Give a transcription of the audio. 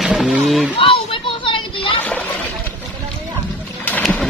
Wow, may puso lagi ito ya.